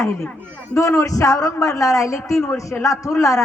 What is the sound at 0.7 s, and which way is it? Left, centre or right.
A woman's voice, left.